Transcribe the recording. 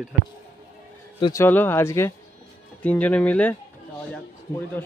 তো চলো আজকে তিনজনে মিলে।